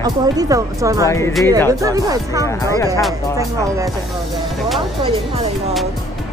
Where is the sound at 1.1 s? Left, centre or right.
Centre.